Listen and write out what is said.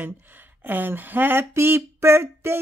And happy birthday.